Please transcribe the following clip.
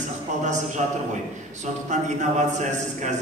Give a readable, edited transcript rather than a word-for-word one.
Ықпалдасып жатыр ғой. Сондықтан инновациясыз қазір.